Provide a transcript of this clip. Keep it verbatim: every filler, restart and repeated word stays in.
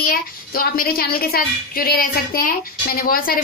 है, तो आप मेरे चैनल के साथ जुड़े रह सकते हैं। मैंने बहुत सारे।